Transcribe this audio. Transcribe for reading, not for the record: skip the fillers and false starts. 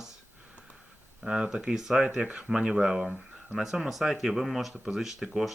Такий сайт, як Moneyveo. На цьому сайті ви можете позичити кошти.